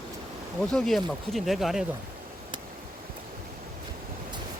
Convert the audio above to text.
오석이에 막 굳이 내가 안 해도.